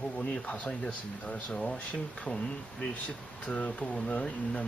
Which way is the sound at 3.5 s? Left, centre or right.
Left.